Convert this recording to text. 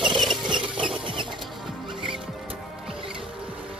(no speech)